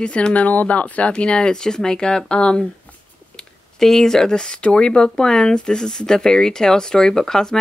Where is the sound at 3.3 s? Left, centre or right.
Centre.